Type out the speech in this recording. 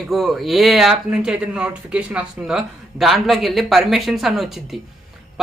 మీకు ఏ యాప్ నుంచి అయితే నోటిఫికేషన్ వస్తుందో దాంట్లోకి వెళ్ళి పర్మిషన్స్ అని వచ్చింది.